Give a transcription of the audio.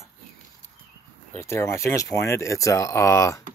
Right there, my finger's pointed. It's a